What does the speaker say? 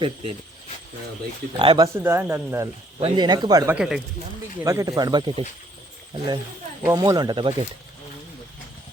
ಆಯ್ bus ದಾಂಡ ಅಂದಲ್ಲ ಒಂಜಿ neck ಪಾಡು ಬಕೆಟ್, ಬಕೆಟ್ ಪಾಡು ಬಕೆಟ್. ಅಲ್ಲೇ ಓ ಮೂಲ ಉಂಟತ ಬಕೆಟ್.